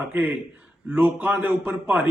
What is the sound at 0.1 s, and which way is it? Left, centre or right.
A man's voice, right.